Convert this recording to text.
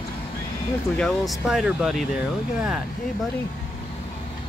Look, we got a little spider buddy there. Look at that. Hey, buddy.